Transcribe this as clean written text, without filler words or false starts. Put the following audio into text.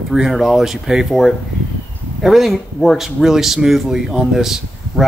$300, you pay for it. Everything works really smoothly on this.